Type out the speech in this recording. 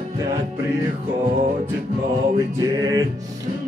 Опять приходит новый день.